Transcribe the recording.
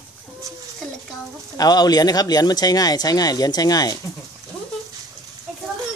เอาเหรียญนะครับเหรียญมันใช้ง่ายใช้ง่ายเหรียญใช้ง่าย